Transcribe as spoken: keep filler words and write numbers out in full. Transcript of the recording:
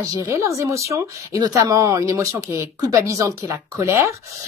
Gérer leurs émotions, et notamment une émotion qui est culpabilisante, qui est la colère.